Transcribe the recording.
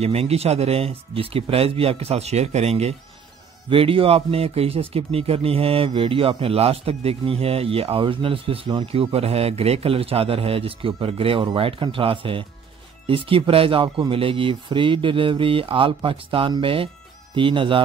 ये महंगी चादर है जिसकी प्राइस भी आपके साथ शेयर करेंगे। वीडियो आपने कहीं से स्किप नहीं करनी है, वीडियो आपने लास्ट तक देखनी है। ये original Swiss lawn के ऊपर है, ग्रे कलर चादर है जिसके ऊपर ग्रे और वाइट कंट्रास्ट है। इसकी प्राइस आपको मिलेगी free delivery all Pakistan में 3000।